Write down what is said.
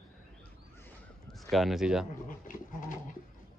इसका नतीजा।